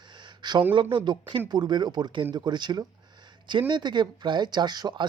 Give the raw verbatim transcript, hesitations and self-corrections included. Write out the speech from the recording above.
সংলগ্ন দক্ষিণ পূর্বের ওপর কেন্দ্র করেছিল। চেন্নাই থেকে প্রায় চারশো।